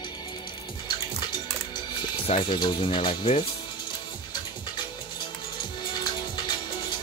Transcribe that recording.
Scyther goes in there like this.